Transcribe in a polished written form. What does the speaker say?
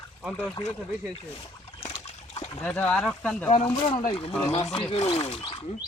অন্তত ঠিক আছে, বেশি হয়েছে। দাদা, আর একটা দাও। উমরা না। মাছ কি করবো?